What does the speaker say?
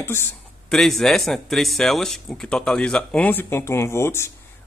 3S, né, 3 células, o que totaliza 11.1 volts.